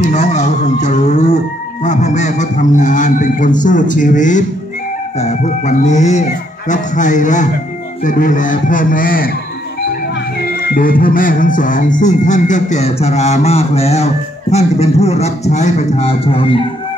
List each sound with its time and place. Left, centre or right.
0.1 s speech: left
10.4 s music: left